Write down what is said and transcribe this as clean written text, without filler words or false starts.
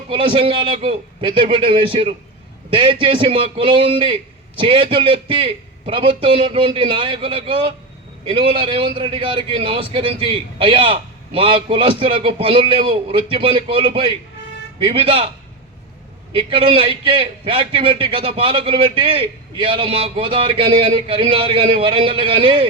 కుల సంఘాలకు పెద్దపీట వేశారు. దయచేసి మా కులం నుండి చేతులు ఎత్తి ప్రభుత్వం ఉన్నటువంటి నాయకులకు ఎనుముల రేవంత్ రెడ్డి గారికి నమస్కరించి, అయ్యా మా కులస్తులకు పనులు లేవు, వృత్తి పని కోల్పోయి వివిధ ఇక్కడున్న ఐక్య ఫ్యాక్టరీ పెట్టి గత పాలకులు పెట్టి ఇవాళ మా గోదావరి కానీ కరీంనగర్ కానీ వరంగల్ కానీ.